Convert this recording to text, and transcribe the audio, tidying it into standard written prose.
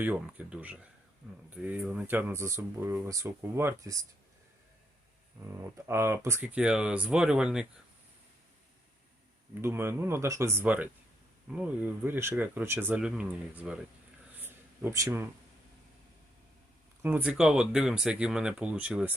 Трудоёмкі дуже. От, і вони тягнуть за собою високу вартість. От. А оскільки я зварювальник, думаю, ну, треба щось зварити. Ну і вирішив я, коротше, з алюмінію їх зварити. В общем, кому цікаво, дивимося, які в мене вийшли.